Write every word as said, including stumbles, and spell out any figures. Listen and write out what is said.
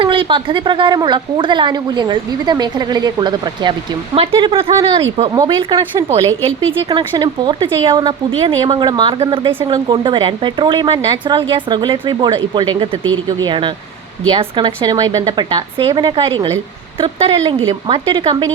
ങ്ങളിൽ പദ്ധതി പ്രകാരമുള്ള കൂടുതൽ ആനുകൂല്യങ്ങൾ വിവിധ മേഖലകളിലേക്കുള്ളത് പ്രഖ്യാപിക്കും. മറ്റൊരു പ്രധാന അറിയിപ്പ്, മൊബൈൽ കണക്ഷൻ പോലെ L P G കണക്ഷനും പോർട്ട് ചെയ്യാവുന്ന പുതിയ നിയമങ്ങളും മാർഗനിർദ്ദേശങ്ങളും കൊണ്ടുവരാൻ Petroleum and Natural Gas Regulatory Board ഇപ്പോൾ രംഗത്തെത്തിയിരിക്കുകയാണ്. ഗ്യാസ് കണക്ഷനുമായി ബന്ധപ്പെട്ട സേവന കാര്യങ്ങളിൽ തൃപ്തരല്ലെങ്കിലും മറ്റൊരു കമ്പനി.